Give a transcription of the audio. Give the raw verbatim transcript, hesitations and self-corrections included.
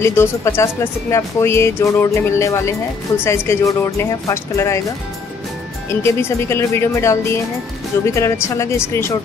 दो सौ पचास प्लस में आपको ये जोड़ ओढ़ने मिलने वाले हैं, फुल साइज़ के जोड़ ओढ़ने हैं, फर्स्ट कलर आएगा। इनके भी सभी कलर वीडियो में डाल दिए हैं, जो भी कलर अच्छा लगे स्क्रीनशॉट।